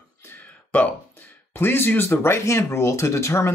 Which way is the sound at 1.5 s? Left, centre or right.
Left.